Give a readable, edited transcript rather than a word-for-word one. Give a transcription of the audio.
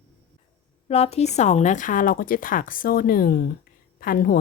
รอบที่2นะคะ เราก็จะถักโซ่1พันหัว